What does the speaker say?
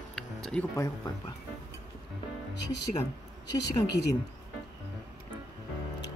자, 이것 봐, 이것 봐, 이것 봐. 실시간 기린.